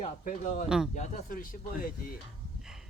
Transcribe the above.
앞에다가 응. 야자수를 심어야지.